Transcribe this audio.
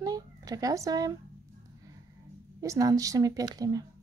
Провязываем изнаночными петлями.